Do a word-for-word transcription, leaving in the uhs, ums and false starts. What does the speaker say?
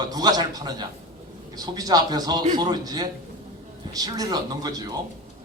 누가 잘 파느냐. 소비자 앞에서 서로 이제 신뢰를 얻는 거지요.